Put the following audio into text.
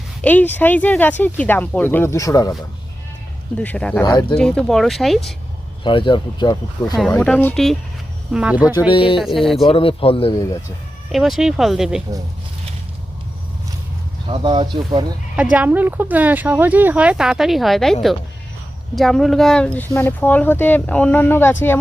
এই সাইজের গাছের কি দাম পড়বে? এগুলো 200 টাকা দাম। 200 টাকা দাম, যেহেতু বড় size. 4.5 foot 4 foot করে সব হাইট আছে। মোটামুটি মাথার এবছরে হাইটের কাছাকাছি। গরমে ফল দেবে গেছে। এবছরই ফল দেবে। হ্যাঁ, সাদা আছে ওপারে। আর জামরুল খুব সহজেই হয়, তাড়াতাড়ি হয়, তাই তো? জামরুল গাছ মানে ফল হতে অন্যান্য গাছে যেমন।